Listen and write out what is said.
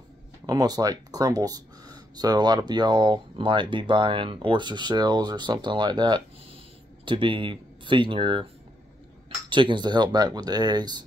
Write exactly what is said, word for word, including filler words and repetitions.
Almost like crumbles. So a lot of y'all might be buying oyster shells or something like that to be feeding your chickens to help back with the eggs.